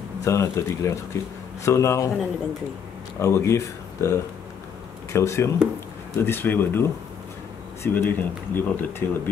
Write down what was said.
730 grams, okay. So now 703. I will give the calcium. So this way will do. See whether you can leave off the tail a bit.